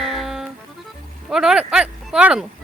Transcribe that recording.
ഓട് ഓട് ഓടുന്നു.